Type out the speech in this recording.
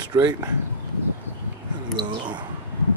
Straight and go.